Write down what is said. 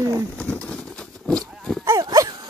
Ayo, ayo.